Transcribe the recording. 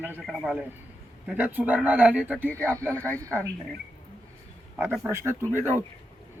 काम आलं आहे, त्याच्यात सुधारणा झाली तर ठीक आहे, आपल्याला काहीच कारण नाही. आता प्रश्न तुम्ही जो